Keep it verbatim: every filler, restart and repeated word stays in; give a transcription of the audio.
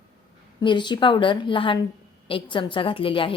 मिरची पावडर लहान एक चमचा घातलेली आहे.